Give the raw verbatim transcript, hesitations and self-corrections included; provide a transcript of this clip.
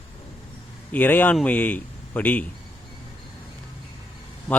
இறையாண்மையை படி.